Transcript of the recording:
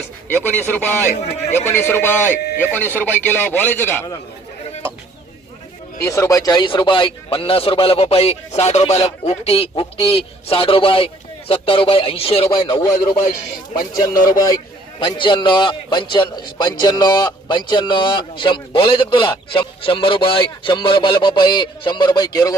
19 रुपये, 19 रुपये, 19 रुपये किलो. बोलायचं का? 30 रुपये, 40 रुपये, 50 रुपयाला पपई, 60 रुपयाला उक्ती, उक्ती 60 रुपये, 70 रुपये, 80 रुपये, 90 रुपये, 95 रुपये, 95, 95, 95, 95. बोलायचं का तुला? 100 रुपये, 100 रुपयाला पपई, 100 रुपये केरो.